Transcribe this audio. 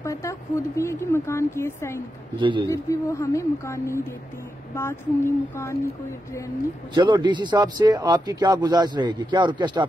पता खुद भी है कि मकान कैसा है इनका। जी। फिर भी वो हमें मकान नहीं देते हैं, बाथरूम नहीं, मकान नहीं, कोई ड्रेन नहीं। चलो, डीसी साहब से आपकी क्या गुजारिश रहेगी, क्या रिक्वेस्ट आप?